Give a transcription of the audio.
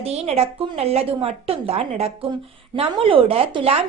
நடக்கும், நல்லது மட்டும்தான் நடக்கும். நம்மளோட துலாம்.